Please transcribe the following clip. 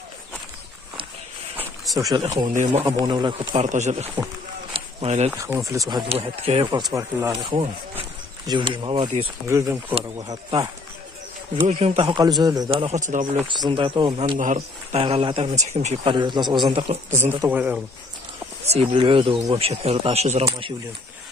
سوشيال الاخوان ديما abonner و like و partage الاخوان. والله الا الاخوان فلت واحد الواحد كيبقى تبارك الله الاخوان. جاو جوج مع بعضياتهم، جوج بهم كورة، واحد طاح جوج بهم طاحوا، قالوا زاد العود الآخر تضرب له في الزنطيطو مع النهار طايره العطير ما تحكمش، يبقى العود لاصق الزنطيطو وغير سيب العود وهو مشى في طاح الشجرة ماشي ولا.